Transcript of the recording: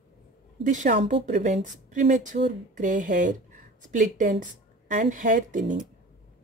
This shampoo prevents premature grey hair, split ends and hair thinning.